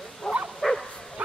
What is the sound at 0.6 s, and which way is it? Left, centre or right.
Bow-wow, centre.